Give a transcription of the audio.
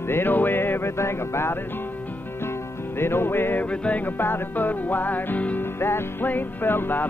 They know everything about it. They know everything about it, but why that plane fell out.